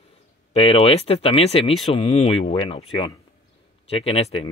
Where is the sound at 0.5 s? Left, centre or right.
Left.